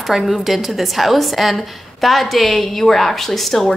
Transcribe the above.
After I moved into this house, and that day you were actually still working.